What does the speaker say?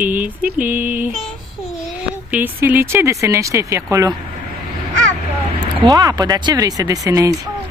Pisili. Pisili, ce desenezi, Ștefi, acolo? Apă. Cu apă, dar ce vrei să desenezi?